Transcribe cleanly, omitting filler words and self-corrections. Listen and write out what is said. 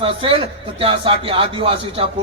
असेल तर त्यासाठी आदिवासीच्या.